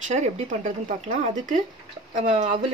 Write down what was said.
எப்படி பண்ணுறதுன்னு பார்க்கலாம். அதுக்கு அவல்.